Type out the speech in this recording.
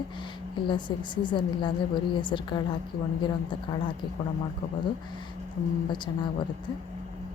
ಇಲ್ಲ ಸೀಸನ್ ಇಲ್ಲ ಅಂದರೆ ಬರೀ ಹೆಸರು ಕಾಳು ಹಾಕಿ, ಒಣಗಿರೋಂಥ ಕಾಳು ಹಾಕಿ ಕೂಡ ಮಾಡ್ಕೋಬೋದು. ತುಂಬ ಚೆನ್ನಾಗಿ ಬರುತ್ತೆ.